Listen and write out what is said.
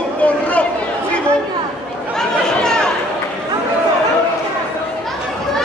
Punto rojo. Sigo.